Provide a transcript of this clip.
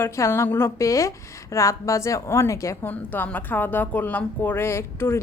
খেলনাগুলো পেয়ে রাত বাজে অনেক এখন, তো আমরা খাওয়া দাওয়া করলাম, করে একটু।